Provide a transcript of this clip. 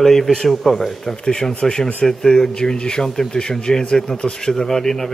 I wysyłkowe. Tam w 1890, 1900, no to sprzedawali nawet.